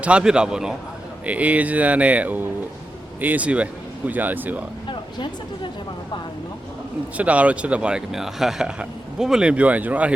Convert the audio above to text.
ထားဖြစ်တာပေါ့နော်အေးအေးချမ်းချမ်းနဲ့ဟိုအေးအေးဆေးပဲခုကြရစီပါ။ အဲ့တော့ရမ်းချစ်တဲ့ထဲမှာတော့ပါတယ်နော်။ ချစ်တာကတော့ချစ်တတ်ပါတယ်ခင်ဗျာ။ပွင့်ပွင့်လင်းပြောရင်ကျွန်တော်အဲ့